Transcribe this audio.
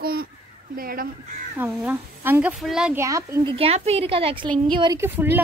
இந்த இடம். அவ்வளோதான். அங்கே ஃபுல்லாக கேப், இங்கே கேப்பே இருக்காது ஆக்சுவலாக. இங்கே வரைக்கும் ஃபுல்லாக.